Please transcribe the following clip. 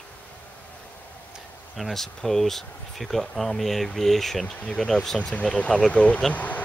And I suppose if you've got army aviation, you've got to have something that'll have a go at them.